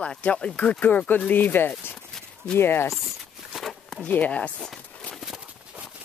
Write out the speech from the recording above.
Don't, good girl, good, leave it. Yes. Yes.